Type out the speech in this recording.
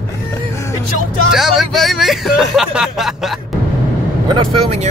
It's all done, Damn it, baby! We're not filming you.